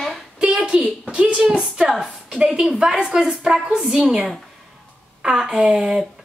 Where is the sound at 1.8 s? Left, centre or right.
Centre.